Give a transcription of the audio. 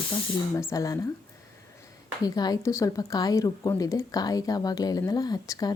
Green ಮಸಾಲಾನ. ಈಗ ಆಯಿತು, ಸ್ವಲ್ಪ ಕಾಯಿ ರುಬ್ಕೊಂಡಿದ್ದೆ. ಕಾಯಿಗೆ ಆವಾಗಲೇ ಹೇಳಿದ್ನಲ್ಲ, ಅಚ್ಕಾರ.